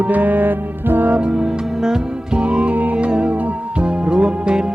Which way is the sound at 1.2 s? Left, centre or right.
Centre.